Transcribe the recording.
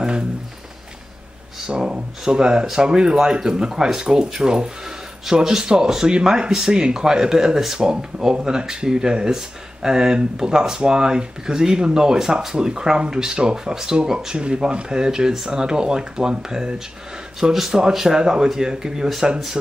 So I really like them. They're quite sculptural. So I just thought, so you might be seeing quite a bit of this one over the next few days, but that's why, because even though it's absolutely crammed with stuff, I've still got too many blank pages, and I don't like a blank page. So I just thought I'd share that with you, give you a sense of